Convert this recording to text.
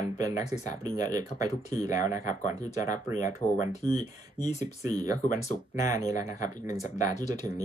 เป็นนักศึกษาปริญญาเอกเข้าไปทุกทีแล้วนะครับ ก่อนที่จะรับปริญญาโทวันที่ 24 ก็คือวันศุกร์หน้านี้แล้วนะครับ อีก1สัปดาห์ที่จะถึงนี้